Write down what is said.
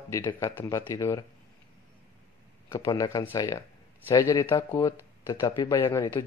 di dekat tempat tidur keponakan saya. Saya jadi takut, tetapi bayangan itu.